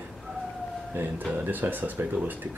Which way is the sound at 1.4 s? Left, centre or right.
Right.